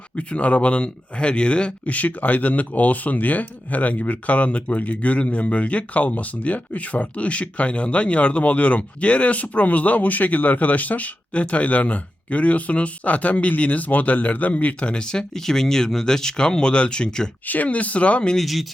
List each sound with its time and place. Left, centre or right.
0.2 s speech: left
2.0 s speech: left
15.4 s speech: centre
17.5 s speech: left
18.3 s speech: centre